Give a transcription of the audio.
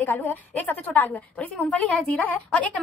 एक आलू है, एक सबसे छोटा आलू है, थोड़ी सी मूंगफली है, जीरा है और एक।